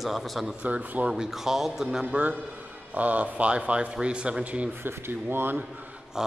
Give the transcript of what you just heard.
Office on the third floor. We called the number 553-1751.